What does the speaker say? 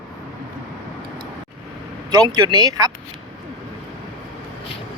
ตรงจุดนี้ครับ